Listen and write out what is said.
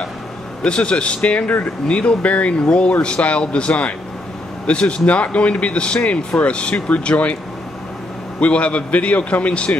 This is a standard needle bearing roller style design. This is not going to be the same for a Superjoint. We will have a video coming soon.